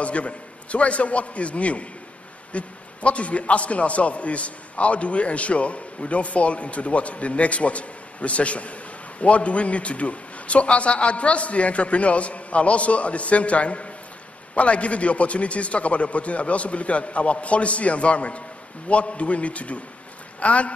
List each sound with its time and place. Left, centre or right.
0.0 s a man's voice: left